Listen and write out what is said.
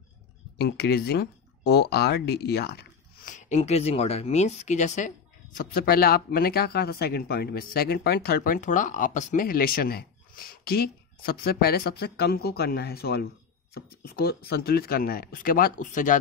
Increasing ORDER, increasing order means कि जैसे सबसे पहले आप, मैंने क्या कहा था सेकंड पॉइंट में, second point third point थोड़ा आपस में रिलेशन है कि सबसे पहले सबसे कम को करना है सॉल्व, उसको संतुलित करना है, उसके बाद उससे ज़्यादा।